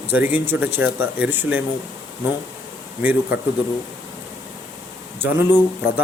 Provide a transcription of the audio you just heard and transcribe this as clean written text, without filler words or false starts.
జరిగించుట చేత యెరూషలేమును మీరు కట్టుదురు. జనులు.